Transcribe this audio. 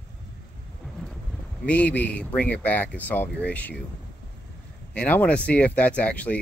Maybe bring it back and solve your issue. And I want to see if that's actually